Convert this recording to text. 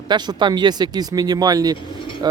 Те, що там є якісь мінімальні.